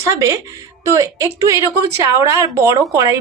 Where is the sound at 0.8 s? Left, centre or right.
Right.